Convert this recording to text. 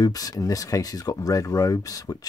In this case, he's got red robes, which